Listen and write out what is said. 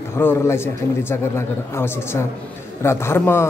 धरोहरलाई चाहिँ हामीले जगेर्ना गर्न आवश्यक छ। र धर्म।